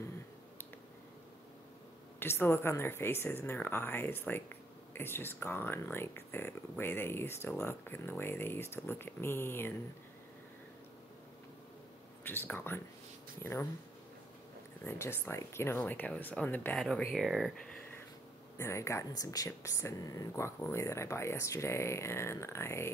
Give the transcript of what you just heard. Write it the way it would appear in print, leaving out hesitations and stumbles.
Just the look on their faces and their eyes, like, it's just gone. Like, the way they used to look and the way they used to look at me, and just gone, you know? And then just like, you know, like I was on the bed over here and I'd gotten some chips and guacamole that I bought yesterday, and I